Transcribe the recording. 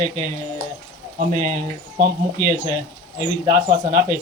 કે અમે પંપ મૂકીએ છીએ, એવી રીતે આશ્વાસન આપે.